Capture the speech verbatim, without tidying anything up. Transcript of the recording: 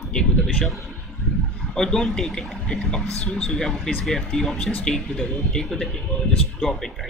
Take with the bishop, or don't take it, it up. So you have basically have three options: take with the rook, take with the king, or just drop it right.